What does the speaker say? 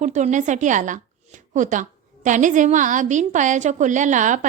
तोडण्यासाठी आला होता. त्याने जेव्हा बिन पायाच्या कोल्ह्याला.